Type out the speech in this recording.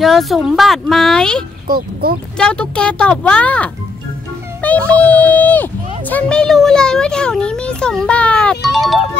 จอสมบัติไหม กุ๊กกุ๊ก เจ้าตุ๊กแกตอบว่า ไม่มี ฉันไม่รู้เลยว่าแถวนี้มีสมบัติ